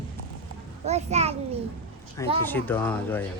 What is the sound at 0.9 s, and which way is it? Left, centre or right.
Speech, centre.